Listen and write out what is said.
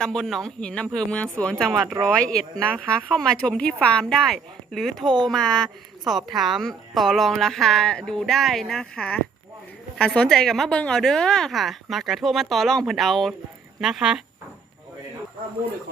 ตำบลหนองหินอำเภอเมืองสวงจังหวัดร้อยเอ็ดนะคะ เข้ามาชมที่ฟาร์มได้ หรือโทรมาสอบถามต่อรองราคาดูได้นะคะ ค่ะสนใจกับมาเบิงเอาเด้อค่ะ มากระโทรมาต่อรองเพิ่นเอานะคะ